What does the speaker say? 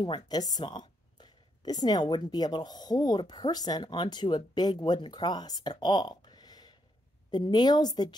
Weren't this small. This nail wouldn't be able to hold a person onto a big wooden cross at all. The nails that